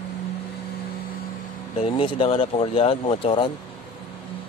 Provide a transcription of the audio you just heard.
Dan ini sedang ada pengerjaan pengecoran.